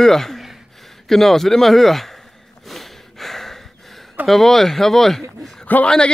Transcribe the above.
Höher. Genau, es wird immer höher. Jawohl, jawohl. Komm, einer geht.